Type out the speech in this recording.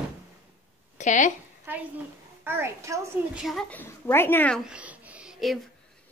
Okay. How do you think? All right, tell us in the chat right now if.